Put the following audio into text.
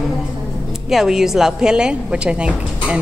Yeah, we use laupele, which I think